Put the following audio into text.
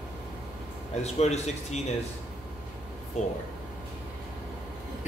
And the square root of 16 is 4.